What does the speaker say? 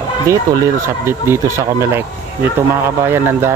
Dito, little update dito sa Comelec. Dito mga kabayan, ang